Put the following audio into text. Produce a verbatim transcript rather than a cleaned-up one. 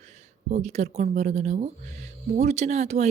ಹೋಗಿ ಕರ್ಕೊಂಡು ಬರೋದು ನಾವು. ಮೂರು ಜನ ಅಥವಾ.